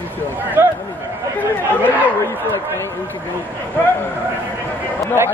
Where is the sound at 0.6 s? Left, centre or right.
Right.